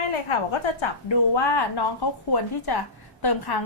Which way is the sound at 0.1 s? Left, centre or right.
Left.